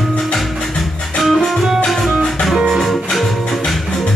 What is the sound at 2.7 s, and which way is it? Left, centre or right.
Music, centre.